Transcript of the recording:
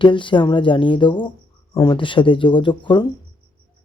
ডিটেলসে আমরা জানিয়ে দেবো, আমাদের সাথে যোগাযোগ করুন।